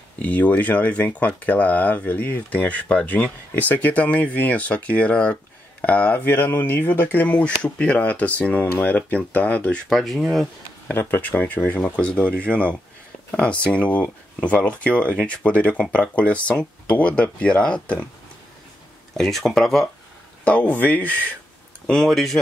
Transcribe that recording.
E o original ele vem com aquela ave ali, tem a espadinha. Esse aqui também vinha, só que era a ave era no nível daquele Mushu pirata, assim, não era pintado. A espadinha era praticamente a mesma coisa da original. Ah, assim, no valor que a gente poderia comprar a coleção toda pirata, a gente comprava talvez um original.